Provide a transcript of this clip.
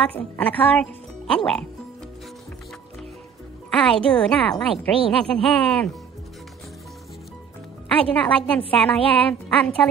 On a car, anywhere. I do not like green eggs and ham. I do not like them, Sam I am. I'm telling.